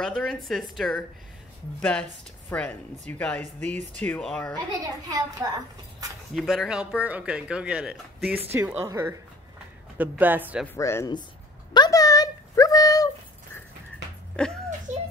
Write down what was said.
Brother and sister, best friends. You guys, these two are... I better help her. You better help her? Okay, go get it. These two are the best of friends. Bun Bun! Roo Roo!